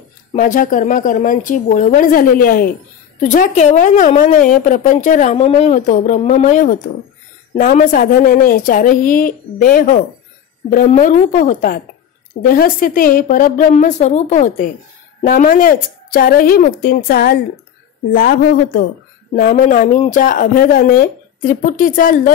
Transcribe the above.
माझ्या कर्माकर्मांची बोळवण झालेली आहे. तुझ्या केवळ नामाने प्रपंच राममय होतो, ब्रह्ममय होतो. नाम साधनेने चारही देह ब्रह्मरूप होतात. देहस्थिती परब्रह्म स्वरूप होते. नामानेच चारही मुक्तींचा लाभ होतो. नामनामींच्या अभेदाने त्रिपुटीचा लय.